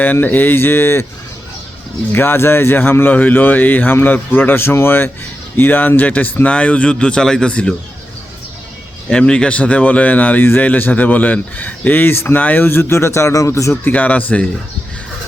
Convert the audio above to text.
এই যে গাজায় যে হামলা হইল, এই হামলার পুরোটা সময় ইরান যে একটা স্নায়ুযুদ্ধ চালাইতেছিল, আমেরিকার সাথে বলেন আর ইসরায়েলের সাথে বলেন, এই স্নায়ুযুদ্ধটা চালানোর মতো শক্তি কার আছে?